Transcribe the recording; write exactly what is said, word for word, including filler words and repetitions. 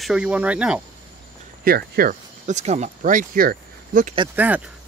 Show you one right now. Here, here, let's come up right here. Look at that.